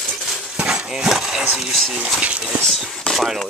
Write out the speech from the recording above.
And as you see, it is finally.